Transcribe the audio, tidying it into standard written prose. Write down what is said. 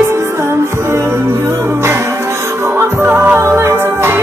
I'm hearing your words. Oh, I'm falling to